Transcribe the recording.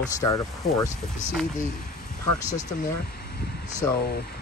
Start, of course, but you see the park system there? So.